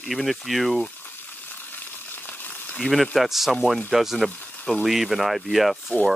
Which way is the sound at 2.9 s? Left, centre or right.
Centre.